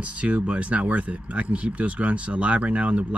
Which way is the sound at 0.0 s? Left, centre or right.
Right.